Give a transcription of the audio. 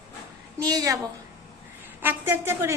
নিয়ে যাব, একটা একটা করে।